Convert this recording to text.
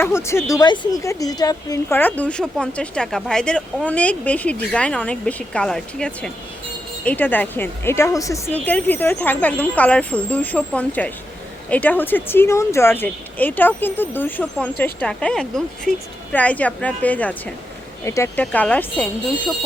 হচ্ছে দুবাই সিল্কের digital print করা 250 টাকা। ভাইদের অনেক বেশি ডিজাইন, অনেক বেশি কালার, ঠিক আছে। এটা দেখেন, এটা হচ্ছে সিল্কের ভিতরে থাকবে একদম কালারফুল, 250। এটা হচ্ছে চিনন জর্জেট, এটাও কিন্তু 250 টাকায় একদম ফিক্সড প্রাইস আপনারা পেয়ে যাচ্ছেন। এটা একটা কালার সেম 200।